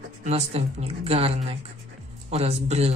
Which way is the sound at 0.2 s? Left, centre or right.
Right.